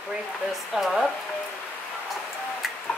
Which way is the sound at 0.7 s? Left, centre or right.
Centre.